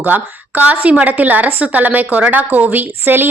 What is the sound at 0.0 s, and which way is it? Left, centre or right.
A woman's voice, right.